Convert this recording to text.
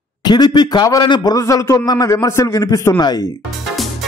TDP కావాలని బురద చల్లుతోందన్న విమర్శలు వినిపిస్తున్నాయి.